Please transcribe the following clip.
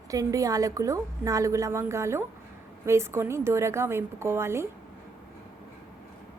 2 యాలకులు, 4 లవంగాలు వేసుకొని దోరగా వేంపుకోవాలి.